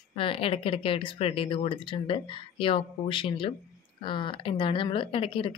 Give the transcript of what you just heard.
ഇടയ്ക്കിടയ്ക്കായിട്ട് spread ചെയ്ത് കൊടുത്തിട്ടുണ്ട്. Yoke പോർഷനിലും എന്താണ് നമ്മൾ ഇടയ്ക്കിടയ്ക്ക്.